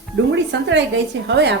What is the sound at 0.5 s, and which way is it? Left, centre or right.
Speech, right.